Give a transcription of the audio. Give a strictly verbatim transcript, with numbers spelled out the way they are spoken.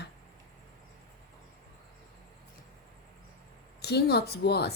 King of Swords.